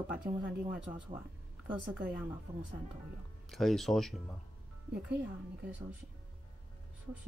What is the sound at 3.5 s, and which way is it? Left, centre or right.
Speech, centre.